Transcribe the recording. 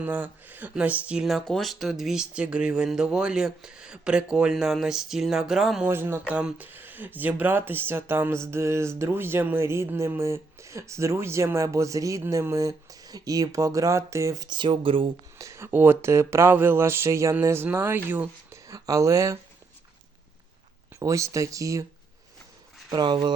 Настільна коштує 200 гривень. Доволі прикольна настільна гра, можна там зібратися там з друзями, рідними, з друзями або з рідними і пограти в цю гру. От, правила ще я не знаю, але ось такі правила.